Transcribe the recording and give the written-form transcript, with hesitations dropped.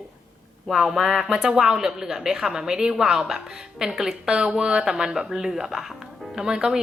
วาวมาก มันจะวาวเหลือบๆด้วยค่ะ มันไม่ได้วาวแบบเป็น glitter เวอร์แต่มันแบบเหลือบอะค่ะ แล้วมันก็มี